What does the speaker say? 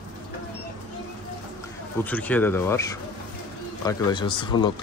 Bu Türkiye'de de var. Arkadaşlar, 0.